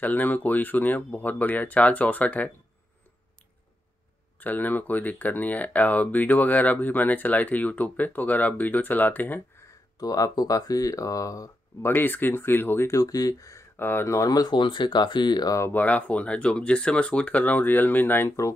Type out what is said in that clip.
चलने में कोई इशू नहीं है, बहुत बढ़िया है। 464 है, चलने में कोई दिक्कत नहीं है। वीडियो वगैरह भी मैंने चलाई थी यूट्यूब पे, तो अगर आप वीडियो चलाते हैं तो आपको काफ़ी बड़ी स्क्रीन फील होगी, क्योंकि नॉर्मल फ़ोन से काफ़ी बड़ा फ़ोन है। जो जिससे मैं शूट कर रहा हूँ Realme 9 Pro।